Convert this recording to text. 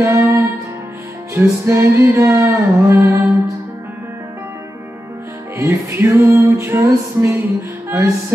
Out, just let it out. If you trust me, I.